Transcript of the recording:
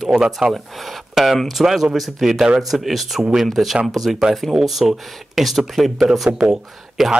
All that talent. So that is obviously the directive, is to win the Champions League, but I think also is to play better football, a